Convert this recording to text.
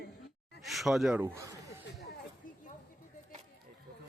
সজারু।